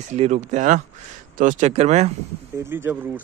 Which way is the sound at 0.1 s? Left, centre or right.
Right.